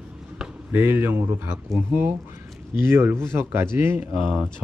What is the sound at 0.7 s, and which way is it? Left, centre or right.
A man's voice, right.